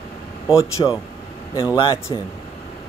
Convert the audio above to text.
Ocho in Latin.